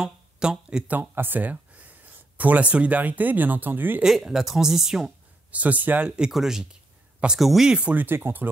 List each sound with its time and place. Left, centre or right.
0.0 s a sound: centre
0.8 s speech: right
4.0 s speech: centre
5.5 s speech: right
6.0 s speech: centre
6.7 s a sound: centre
7.3 s speech: centre
7.9 s speech: right